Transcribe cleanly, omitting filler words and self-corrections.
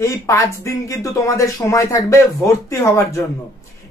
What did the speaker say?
এই 5 দিন কিন্তু তোমাদের সময় থাকবে ভর্তি হওয়ার জন্য।